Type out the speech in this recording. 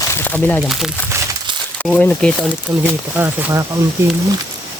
Sa kabila dyan po. Oo, ay, nagkita ulit kami dito kaso kakaunti naman.